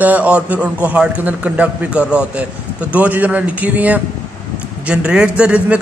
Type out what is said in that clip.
है और फिर उनको हार्ट के अंदर कंडक्ट भी कर रहा होता है। तो दो चीज़ें उन्होंने लिखी हुई हैं, generate the rhythmic।